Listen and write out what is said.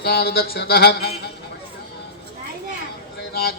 दक्षिणतः।